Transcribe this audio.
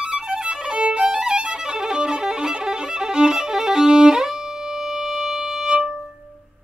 (no speech)